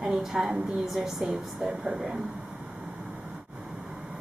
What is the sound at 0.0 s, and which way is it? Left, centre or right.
Speech, centre.